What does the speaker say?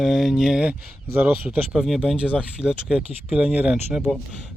nie zarosły. Też pewnie będzie za chwileczkę jakieś pilenie ręczne, bo